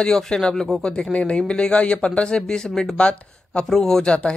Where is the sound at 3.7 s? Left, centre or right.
Centre.